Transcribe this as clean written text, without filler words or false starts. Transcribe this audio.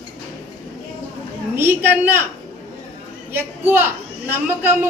మీకన్నా ఎక్కువ నమ్మకము.